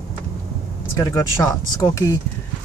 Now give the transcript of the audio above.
Let's get a good shot. Skokie.